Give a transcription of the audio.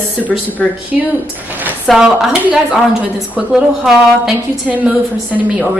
Super, super cute. So I hope you guys all enjoyed this quick little haul. Thank you, Temu, for sending me over